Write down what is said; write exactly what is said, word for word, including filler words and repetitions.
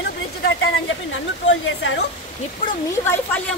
Bridge కట్టానని చెప్పి నన్ను troll చేశారు. ఇప్పుడు మీ వైఫల్యం.